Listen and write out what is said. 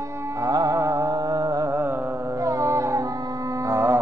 आ।